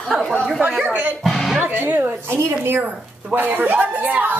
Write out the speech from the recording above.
Oh, you're good. Not you. It's I need a mirror. The way everybody, yeah.